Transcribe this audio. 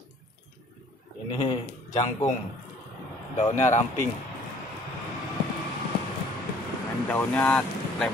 Ini jangkung, daunnya ramping. Ini daunnya.